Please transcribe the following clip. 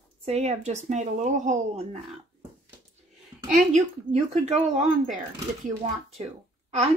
See, I've just made a little hole in that. And you could go along there if you want to. I